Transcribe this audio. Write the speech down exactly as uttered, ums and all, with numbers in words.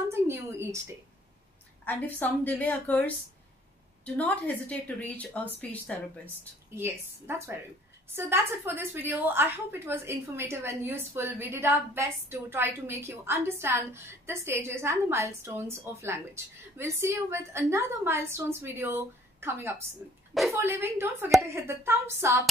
Something new each day. And if some delay occurs, do not hesitate to reach a speech therapist. Yes, that's very important. So that's it for this video. I hope it was informative and useful. We did our best to try to make you understand the stages and the milestones of language. We'll see you with another milestones video coming up soon. Before leaving, don't forget to hit the thumbs up.